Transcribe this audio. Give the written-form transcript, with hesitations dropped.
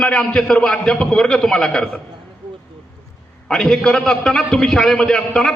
आमचे सर्व अध्यापक वर्ग तुम्हाला करतात. आणि हे करत असताना, तुम्ही शाळेमध्ये असताना.